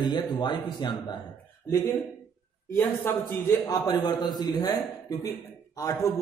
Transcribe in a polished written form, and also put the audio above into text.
है तो वायु की श्यानता है। लेकिन यह सब चीजें अपरिवर्तनशील है, क्योंकि आठों।